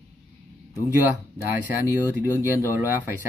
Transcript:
Đúng chưa? Đài Sanyo thì đương nhiên rồi, loa phải.